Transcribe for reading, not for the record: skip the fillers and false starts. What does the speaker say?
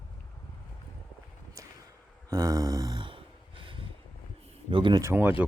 여기는 정화조.